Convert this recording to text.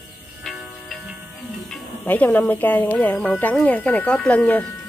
750k nha cả nhà, màu trắng nha, cái này có ốp lưng nha.